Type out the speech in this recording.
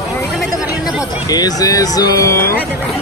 Déjame tomarle una foto. ¿Qué es eso?